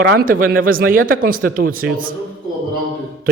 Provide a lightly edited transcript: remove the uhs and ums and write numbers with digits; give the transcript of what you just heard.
Ви не визнаєте Конституцію? Колаборанти. То